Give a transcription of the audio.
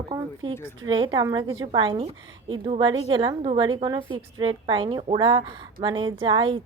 রকম fixed rate আমরা কিছু পাইনি। এই দুবারই গেলাম, দুবারই কোনো ফিক্সড রেট পাইনি। ওরা মানে যা।